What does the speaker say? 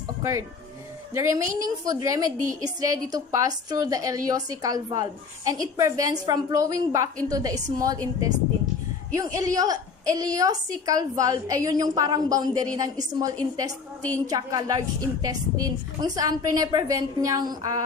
Occurred. The remaining food remedy is ready to pass through the ileocecal valve and it prevents from flowing back into the small intestine. Yung ileocecal valve ay yun yung parang boundary ng small intestine tsaka large intestine kung saan prine-prevent niyang